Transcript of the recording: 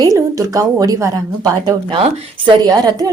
வேலும் துர்காவும் ஓடி வராங்க. பார்த்தோம்னா சரியா ரத்ன.